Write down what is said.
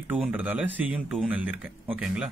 2ன்றதால சியும் 2ன்னு எழுதியிருக்கேன். ஓகேங்களா?